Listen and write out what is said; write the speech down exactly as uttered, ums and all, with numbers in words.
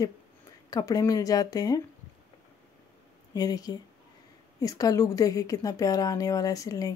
कपड़े मिल जाते हैं। ये देखिए इसका लुक देखिए कितना प्यारा आने वाला है सिलने।